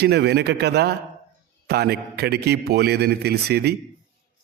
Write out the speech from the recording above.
వెనుక కదా తానెక్కడికి పోలేదని తెలిసేది.